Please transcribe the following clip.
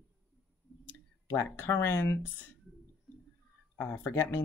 Black currant, forget me.